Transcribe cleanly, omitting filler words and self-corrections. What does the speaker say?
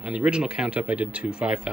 On the original Countup, I did to 5,000.